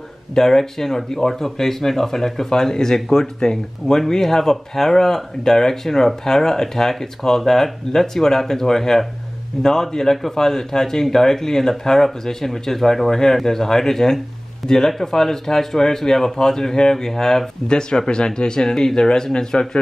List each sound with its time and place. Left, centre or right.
0.3 s speech: centre